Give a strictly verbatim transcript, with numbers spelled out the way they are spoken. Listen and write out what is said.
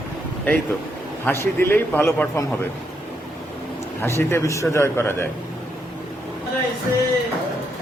এই তো, হাসি দিলেই ভালো পারফর্ম হবে। হাসিতে বিশ্ব জয় করা যায়।